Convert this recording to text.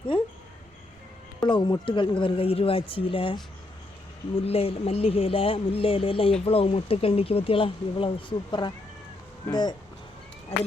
எவ்வளோ மொட்டுகள் இங்கே வருங்க. இருவாச்சியில், முல்லையில், மல்லிகையில், முல்லையில எல்லாம் எவ்வளோ மொட்டுக்கள் நிற்க பற்றியெல்லாம் எவ்வளோ சூப்பராக. இந்த அதில்.